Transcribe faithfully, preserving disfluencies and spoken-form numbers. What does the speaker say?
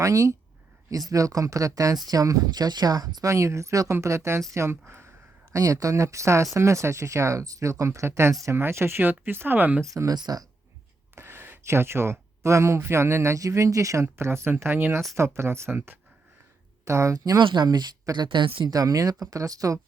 I z wielką pretensją ciocia dzwoni z wielką pretensją, a nie, to napisała es em es a ciocia z wielką pretensją, a cioci odpisałem es em es a. Ciociu, byłem umówiony na dziewięćdziesiąt procent, a nie na sto procent. To nie można mieć pretensji do mnie, no po prostu.